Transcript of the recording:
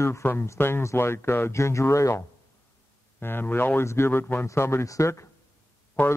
From things like ginger ale. And we always give it when somebody's sick. Part of